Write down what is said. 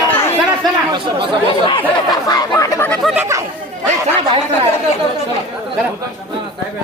चला चला. वाट बघत होते काय? चला बाहेर चला. चला.